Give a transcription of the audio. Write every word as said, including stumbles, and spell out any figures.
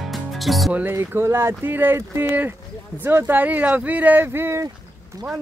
खोलै खोला तिरै तिर जोतारी र फिरै फिर।